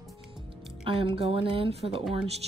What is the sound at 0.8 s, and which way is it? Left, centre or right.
Speech, right.